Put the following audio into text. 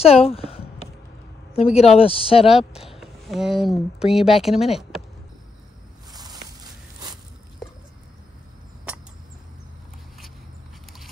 So let me get all this set up and bring you back in a minute.